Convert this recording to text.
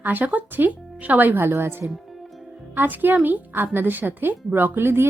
আশা করছি সবাই ভালো আছেন। আজকে আমি আপনাদের সাথে ব্রকলি দিয়ে